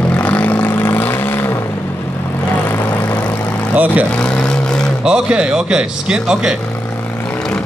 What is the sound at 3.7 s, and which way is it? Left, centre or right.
Speech, right.